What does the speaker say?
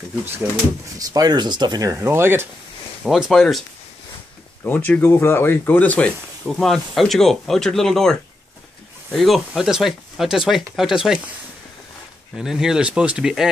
The coop's got little spiders and stuff in here. I don't like it. I don't like spiders. Don't you go for that way. Go this way. Go, come on. Out you go. Out your little door. There you go. Out this way. Out this way. Out this way. And in here there's supposed to be eggs.